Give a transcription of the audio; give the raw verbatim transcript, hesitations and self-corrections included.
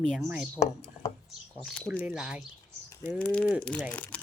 เมียงมาให้พร้อม ขอบคุณหลายๆ เด้อเอื้อย